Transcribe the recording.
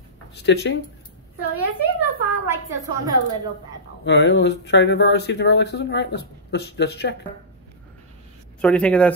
Stitching. So yes, I like this one a little better. All right, let's try Navarro, see if Navarro likes this one. All right, let's check. So what do you think of that?